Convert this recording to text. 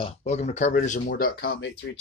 Welcome to carburetorsandmore.com,